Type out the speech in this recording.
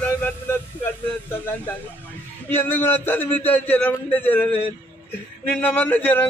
కడుపు నొత్తుంది, కడుపు నొత్తుంది అంటాను. ఎందుకు నొస్తుంది బిడ్డ? జ్వరం ఉంటే జ్వరమే, నిన్న మొన్న జ్వరం.